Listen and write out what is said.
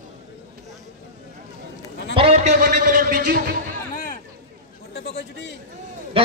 ପରବର୍ତ୍ତୀ ଓଭର ନେଇ ବୋଲର ବିଜୁ।